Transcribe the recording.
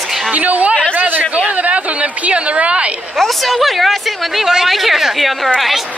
You know what? I'd rather go to the bathroom than pee on the ride. Well, so what? You're not sitting with me. What do I care if you pee on the ride?